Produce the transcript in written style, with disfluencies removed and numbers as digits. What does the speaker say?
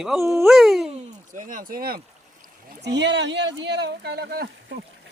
โอ้ย สวยงาม สวยงาม สิเหี่ยแล้ว เหี่ยแล้ว สิเหี่ยแล้ว ใกล้แล้ว ใกล้แล้ว.